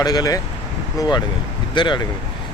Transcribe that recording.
అడగలే, నువ్వు అడగలే, ఇద్దరు అడగలే.